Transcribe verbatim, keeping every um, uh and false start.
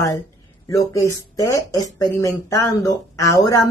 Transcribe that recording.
Lo que esté experimentando ahora.